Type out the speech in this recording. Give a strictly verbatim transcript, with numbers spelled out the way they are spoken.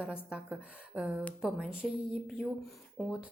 Зараз так е, поменше її п'ю. От.